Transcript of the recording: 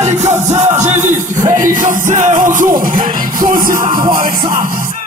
Hélicoptère, j'ai dit, hélicoptère, on tourne. Toi aussi t'as le droit avec ça.